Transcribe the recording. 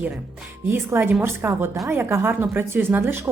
В її складі морська вода, яка гарно працює з надлишковим.